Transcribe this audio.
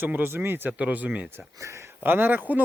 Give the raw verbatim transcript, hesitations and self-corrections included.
Цьому розуміється, то розуміється. А на рахунок.